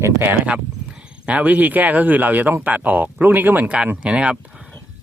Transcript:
เห็นแผลไหมครับ นะวิธีแก้ก็คือเราจะต้องตัดออกลูกนี้ก็เหมือนกันเห็นไหมครับ